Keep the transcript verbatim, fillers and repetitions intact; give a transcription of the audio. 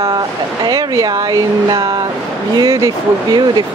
Area in uh, beautiful, beautiful.